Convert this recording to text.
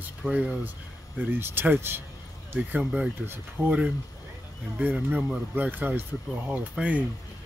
Players that he's touched, they come back to support him, and being a member of the Black College Football Hall of Fame.